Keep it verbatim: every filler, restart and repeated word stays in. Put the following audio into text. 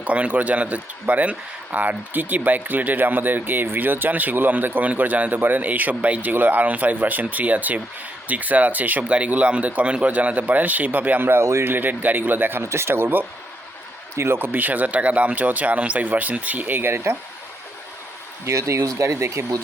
Comment করে জানাতে পারেন। আর কী কী বাইক রিলেটেড আমাদেরকে ভিডিও চান, সেগুলো আমাদের কমেন্ট করে জানাতে পারেন। এইসব বাইক যেগুলো আর one five version three আছে, জিক্সার আছে, এইসব গাড়িগুলো আমাদের কমেন্ট করে জানাতে পারেন। সেইভাবে আমরা ওই রিলেটেড গাড়িগুলো দেখানোর চেষ্টা করব। তিন লক্ষ বিশ হাজার টাকা দাম চাওয়া হচ্ছে আর one five version three এই গাড়িটা। যেহেতু ইউজ গাড়ি, দেখে বুঝ।